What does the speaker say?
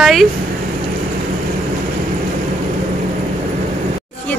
Guys. ये।